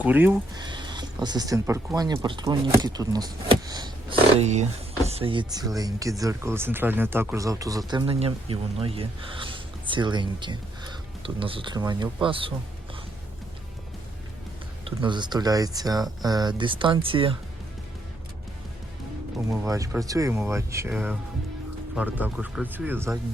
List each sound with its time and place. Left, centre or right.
0.0 s speech: centre
14.8 s speech: centre
19.6 s speech: centre